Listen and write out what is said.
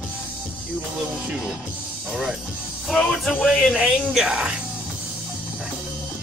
Cute little choodle. All right. Throw it away in anger.